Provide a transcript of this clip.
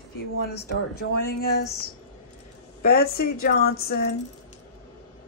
If you want to start joining us. Betsey Johnson.